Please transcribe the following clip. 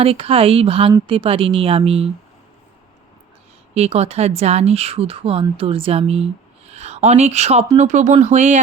রেখাই ভাঙতে পারিনি আমি। এ কথা জানে শুধু অন্তর্যামী। অনেক স্বপ্নপ্রবণ হয়ে।